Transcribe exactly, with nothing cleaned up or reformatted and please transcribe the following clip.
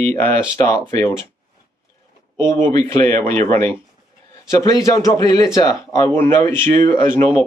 uh, start field. All will be clear when you're running. So please don't drop any litter. I will know it's you as normal.